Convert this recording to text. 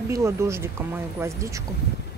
Била дождиком мою гвоздичку.